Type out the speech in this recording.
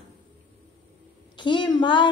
Que